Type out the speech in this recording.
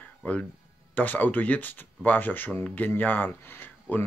Weil das Auto jetzt war ja schon genial. Und